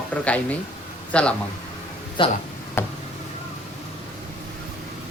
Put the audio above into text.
Doctor काही नाही. चला मग, चला.